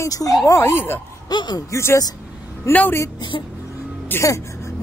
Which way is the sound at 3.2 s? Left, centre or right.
Left.